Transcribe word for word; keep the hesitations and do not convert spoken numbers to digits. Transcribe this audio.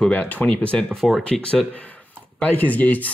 To about twenty percent before it kicks it. Baker's yeast.